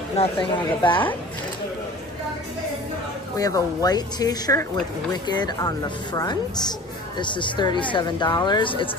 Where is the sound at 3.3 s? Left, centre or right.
Centre.